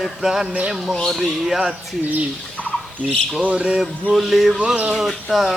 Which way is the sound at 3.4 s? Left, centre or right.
Right.